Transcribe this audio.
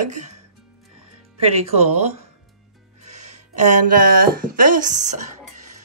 Pretty cool. And this